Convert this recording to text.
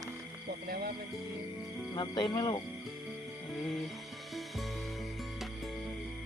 บอกแล้วว่ามันกิน น้ำเต้นไหมลูก เออ